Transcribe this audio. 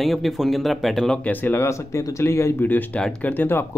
अपने फ़ोन के अंदर आप पैटर्न लॉक कैसे लगा सकते हैं। तो चलिए guys video start करते हैं। तो आपको